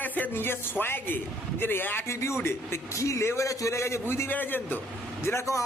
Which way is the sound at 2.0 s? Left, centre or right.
Left.